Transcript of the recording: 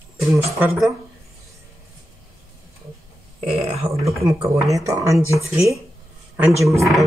بالمستردة. هقول لكم مكوناته. عندي فليه، عندي مستردة.